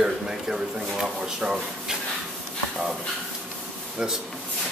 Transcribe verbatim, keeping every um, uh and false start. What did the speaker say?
Make everything a lot more strong. Um, this.